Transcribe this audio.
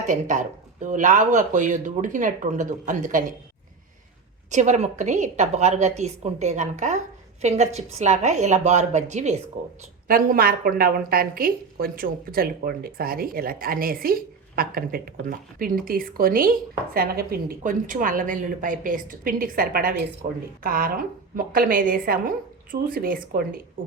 తింటారు. లావుగా కొయ్యొద్దు, ఉడికినట్టు ఉండదు. అందుకని చివరి ముక్కని ఇట్ట బారుగా తీసుకుంటే కనుక ఫింగర్ చిప్స్ లాగా ఇలా బారు బజ్జీ వేసుకోవచ్చు. రంగు మారకుండా ఉండటానికి కొంచెం ఉప్పు చల్లుకోండి. సారి ఇలా అనేసి పక్కన పెట్టుకుందాం. పిండి తీసుకొని శనగపిండి, కొంచెం అల్లం వెల్లుల్లిపాయ పేస్ట్ పిండికి సరిపడా వేసుకోండి. కారం ముక్కల మీద వేసాము, చూసి వేసుకోండి.